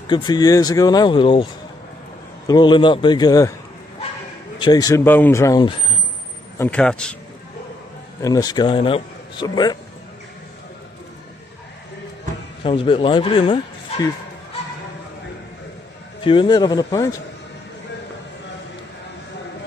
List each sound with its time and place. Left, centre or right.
0.1 s a man's voice: centre
4.6 s a man's voice: centre
6.6 s a man's voice: centre
8.2 s a man's voice: centre
12.6 s speech: left
16.3 s a man's voice: centre